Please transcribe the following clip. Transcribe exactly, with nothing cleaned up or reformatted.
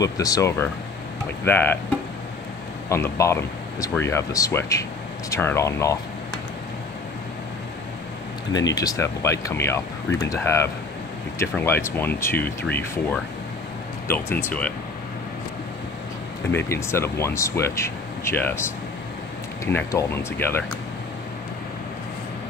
Flip this over like that. On the bottom is where you have the switch to turn it on and off. And then you just have the light coming up, or even to have like different lights, one, two, three, four, built into it. And maybe instead of one switch, just connect all of them together.